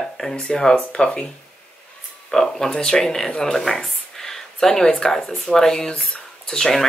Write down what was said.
And you see how it's puffy? But once I straighten it, it's gonna look nice. So anyways, guys, this is what I use to straighten my